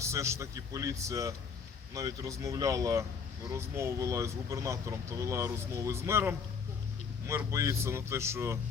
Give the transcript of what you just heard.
Все ж таки поліція навіть розмовляла, розмову вела з губернатором та вела розмови з мером. Мер боїться на те, що